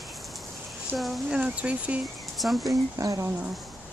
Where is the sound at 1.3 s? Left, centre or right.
Centre.